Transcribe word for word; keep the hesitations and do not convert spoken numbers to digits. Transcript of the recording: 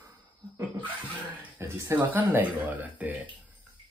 いや、実際わかんないよ。だって。